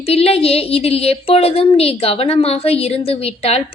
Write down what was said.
பிள்ளையே, இதில் எப்பொழுதும் நீ கவனமாக இருந்துவிட்டால்.